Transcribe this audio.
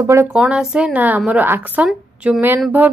ସବୁବେଳେ କ'ଣ ଆସେ ନା ଆମର ଆକ୍ସନ୍, ଯେଉଁ ମେନ୍ ଭର୍ବ।